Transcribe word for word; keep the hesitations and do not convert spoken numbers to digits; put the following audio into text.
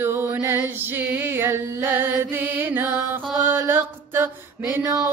تنجي الذين خلقت من.